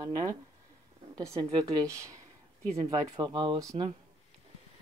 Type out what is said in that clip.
Ne? Das sind wirklich, die sind weit voraus, ne?